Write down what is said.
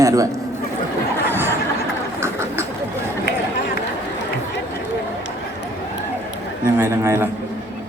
ด้วย ยังไงยังไงล่ะ